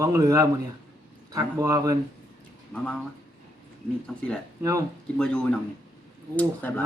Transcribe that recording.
ของเหลือมื้อนี้คักบ่เพิ่น มามามา นี่จังซี่แหละ เงา กินบ่อยู่พี่น้องนี่ โอ้ แซ่บหลาย